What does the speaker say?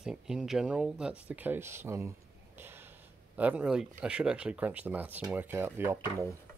I think in general that's the case. I haven't really, I should actually crunch the maths and work out the optimal